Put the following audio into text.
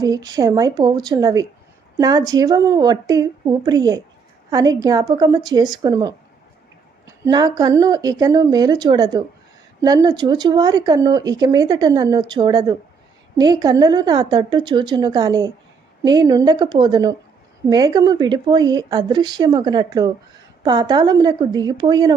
క్షయమైపోవుచున్నవి. నా జీవము వట్టి ఊపిరియే అని జ్ఞాపకము చేసుకునుము. నా కన్ను ఇకను మేలు చూడదు, నన్ను చూచువారి కన్ను ఇక మీదట నన్ను చూడదు. నీ కన్నులు నా తట్టు చూచును గాని నీ నుండకపోదును. మేఘము విడిపోయి అదృశ్యమగునట్లు పాతాళమునకు దిగిపోయిన.